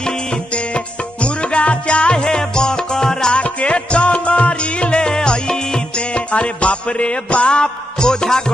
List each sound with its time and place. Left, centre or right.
0.5 s music: left
3.3 s music: left
6.1 s music: left